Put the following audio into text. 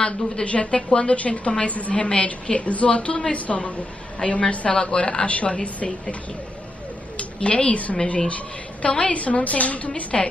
Dúvida de até quando eu tinha que tomar esses remédios, porque zoa tudo meu estômago. Aí o Marcelo agora achou a receita aqui. E é isso, minha gente. Então é isso, não tem muito mistério.